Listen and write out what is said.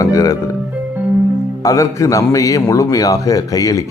தொடங்குகிறது. அதற்கு நம்மையே முழுமையாக கையளிக்க.